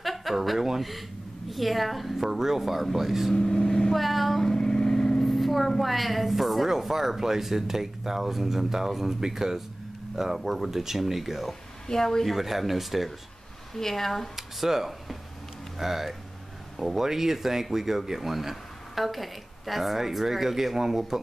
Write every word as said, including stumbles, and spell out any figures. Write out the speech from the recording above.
For a real one? Yeah. For a real fireplace. Well, for what? For a real fireplace, it'd take thousands and thousands because uh, where would the chimney go? You Yeah, we have, would have no stairs. Yeah. So, all right. Well, what do you think we go get one then? Okay. That All right, you ready to go great. get one? We'll put